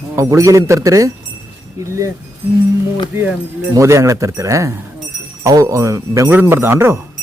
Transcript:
ಅವು ಗುಳಿಗೆ ಎಲ್ಲಿಂದ ತರ್ತೀರಿ? ಇಲ್ಲೇ ಮೋದಿ ಅಂಗ್ಡಿ. ಮೋದಿ ಅಂಗಡಿ ತರ್ತೀರ? ಅವು ಬೆಂಗಳೂರಿಂದ ಬರ್ತಾವನ್ರಿ ಅವು?